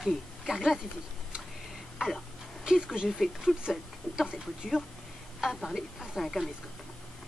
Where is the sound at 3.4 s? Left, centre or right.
Centre.